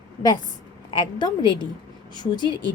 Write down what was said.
ব্যাস, একদম রেডি সুজির।